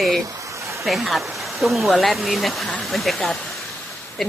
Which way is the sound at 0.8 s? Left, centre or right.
Centre.